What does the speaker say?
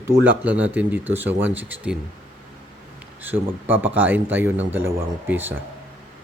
Tulak lang natin dito sa 116. So magpapakain tayo ng dalawang pisa.